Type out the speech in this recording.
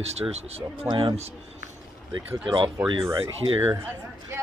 Oysters, they sell clams. They cook it all for you right here.